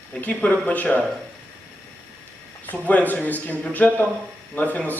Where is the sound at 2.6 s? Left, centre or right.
Left.